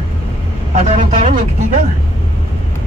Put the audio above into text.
Ada orang tahu yang ketiga?